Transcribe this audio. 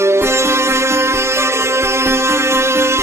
(no speech)